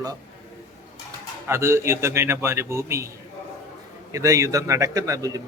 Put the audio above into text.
അത് യുദ്ധം കഴിഞ്ഞ മരുഭൂമി, ഇത് യുദ്ധം നടക്കുന്ന.